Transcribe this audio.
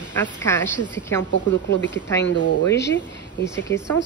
As caixas, esse aqui é um pouco do clube que tá indo hoje. Esse aqui são os